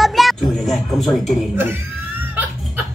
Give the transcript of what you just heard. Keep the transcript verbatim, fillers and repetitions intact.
Tu me regardes comme si on était des rivaux.